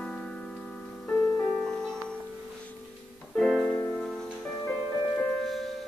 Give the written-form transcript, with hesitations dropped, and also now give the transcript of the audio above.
(no speech)